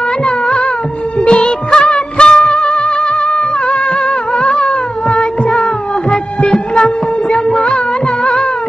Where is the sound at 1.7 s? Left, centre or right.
Left.